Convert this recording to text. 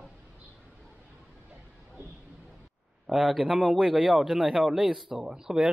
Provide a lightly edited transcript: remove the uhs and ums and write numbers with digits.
哎呀，给他们喂个药真的要累死我，特别。